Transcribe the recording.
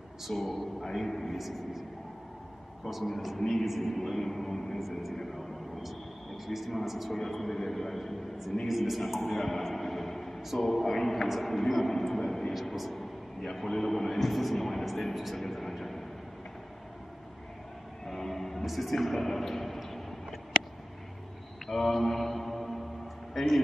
So ayingigulisi futhi, because mina ziningi izinto engizenzile ngawo ukuthi at least uma ngase kuthiwa kuyaqhubekeka kanje, ziningi izinto esingaqhubeka ngazo empilweni. So ayingikhalisa kakhulu, ingakho ngiqhubeka ngisho, because ngiyakholelwa kona and futhi ngiya-understand ukuthi usebenza kanjani. Besithini baba? Enye.